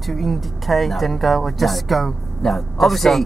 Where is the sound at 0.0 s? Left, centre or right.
Centre.